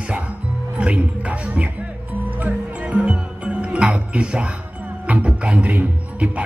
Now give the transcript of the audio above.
Kisah ringkasnya. Alkisah Empu Gandring di.